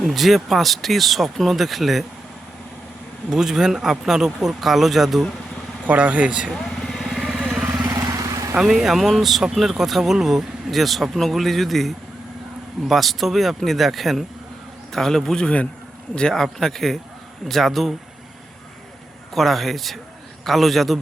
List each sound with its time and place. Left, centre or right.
0.0 s speech: centre
3.2 s speech: centre
5.8 s speech: right
6.5 s vehicle: centre
7.2 s vehicle: centre
7.9 s vehicle: right
8.8 s speech: centre
19.3 s speech: centre